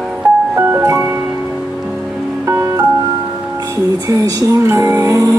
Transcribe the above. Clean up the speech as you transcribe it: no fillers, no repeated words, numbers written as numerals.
คือเธอใช่ไหม